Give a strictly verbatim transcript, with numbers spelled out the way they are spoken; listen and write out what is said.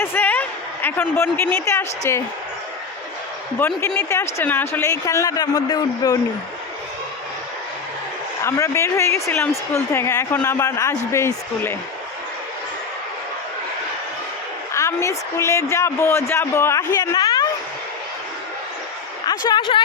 এখন বোনকে নিতে আসছে, বোনকে নিতে আসছে না, আসলে এই খেলনাটার মধ্যে উঠবে উনি। আমরা বের হয়ে গেছিলাম স্কুল থেকে, এখন আবার আসবে স্কুলে। আমি স্কুলে যাব যাব। আহিয়া না, আসো আসো।